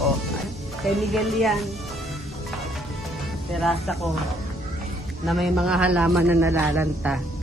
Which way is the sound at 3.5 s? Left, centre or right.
Centre.